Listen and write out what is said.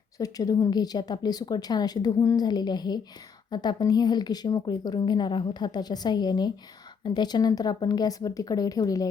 स्वच्छ धुवून घ्यायची. आता आपली सुकट छान अशी धुवून झालेली आहे. आता आपण ही हलकीशी मोकळी करून घेणार आहोत हाताच्या साह्याने. आणि त्याच्यानंतर आपण गॅसवरती कढई ठेवलेली आहे.